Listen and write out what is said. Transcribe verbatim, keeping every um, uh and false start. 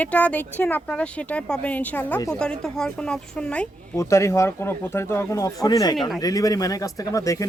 এটা দেখছেন আপনারা সেটাই পাবেন ইনশাআল্লাহ, প্রতারিত হওয়ার কোনো অপশন নাই। প্রতারিত হওয়ার কোনো প্রতারিত হওয়ার কোনো অপশনই নাই, কারণ ডেলিভারি ম্যানের কাছ থেকে আমরা দেখে।